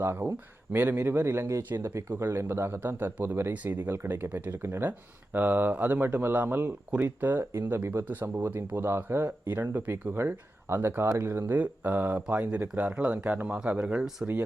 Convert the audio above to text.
மேலும் இருவர் இலங்கையைச் சேர்ந்த பிக்குகள் என்பதாகத்தான் தற்போது வரை செய்திகள் கிடைக்கப்பெற்றிருக்கின்றன. அது மட்டுமல்லாமல் குறித்த இந்த விபத்து சம்பவத்தின் போதாக 2 பிக்குகள் அந்த காரிலிருந்து பாய்ந்திருக்கிறார்கள். அதன் காரணமாக அவர்கள் சிறிய